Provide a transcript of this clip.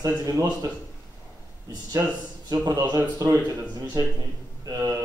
90-х. И сейчас все продолжают строить этот замечательный.